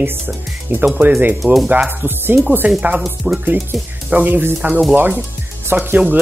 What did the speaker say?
Então, por exemplo, eu gasto 5 centavos por clique para alguém visitar meu blog, só que eu